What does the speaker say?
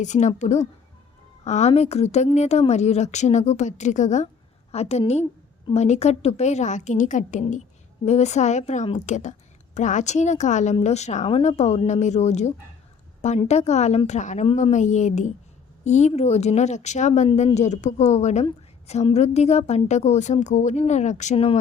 చేసినప్పుడు ఆమె కృతజ్ఞత మరియు రక్షణకు పత్రికగా అతని మణికట్టుపై రాఖీని కట్టింది. వ్యవసాయ ప్రాముఖ్యత: ప్రాచీన కాలంలో శ్రావణ పౌర్ణమి రోజు పంట కాలం ప్రారంభమయ్యేది. ఈ రోజున రక్షాబంధన్ జరుపుకోవడం సమృద్ధిగా పంట కోసం కోరిన రక్షణ.